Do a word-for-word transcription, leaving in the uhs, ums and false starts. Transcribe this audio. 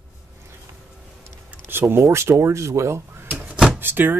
So more storage as well. Steering.